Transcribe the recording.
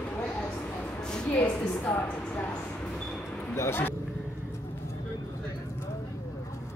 Yes, the start. Daar is.